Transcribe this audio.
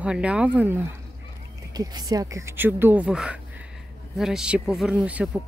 Галявину таких всяких чудових. Зараз ще повернуся.